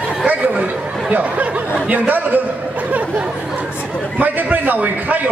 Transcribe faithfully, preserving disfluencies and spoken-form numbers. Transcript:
Cái cái ya, yang da cái mai te pre nào khai.